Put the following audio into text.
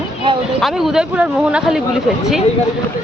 আমি উদয়পুর আর মোহনাখালি গুলি ফেলছি।